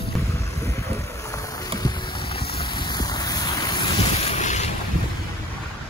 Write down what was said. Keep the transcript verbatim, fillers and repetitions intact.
(no speech)